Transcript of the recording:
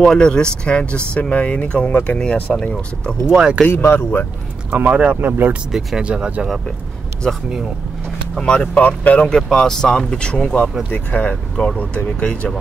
वाले रिस्क हैं जिससे मैं ये नहीं कहूँगा कि नहीं ऐसा नहीं हो सकता। हुआ है, कई बार हुआ है। हमारे आपने ब्लड्स देखे हैं जगह जगह पे ज़ख्मी हो, हमारे पैरों के पास सांप बिच्छुओं को आपने देखा है रिकॉर्ड होते हुए कई जगहों।